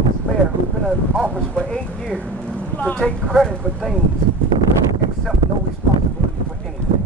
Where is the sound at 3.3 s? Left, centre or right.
Centre.